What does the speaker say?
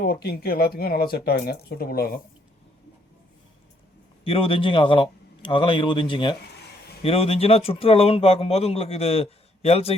ஒர்க்கிங்க்கு எல்லாத்துக்குமே நல்லா செட் ஆகுங்க, சூட்டபுள் ஆகும். 20 இன்ச்சுங்க அகலம். அகலம் 20 இன்ச்சுங்க. 20 இன்ச்சுனா சுற்றளவுன்னு பார்க்கும்போது உங்களுக்கு இது எல்.